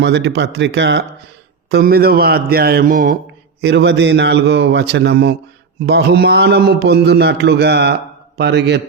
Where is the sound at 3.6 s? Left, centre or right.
Right.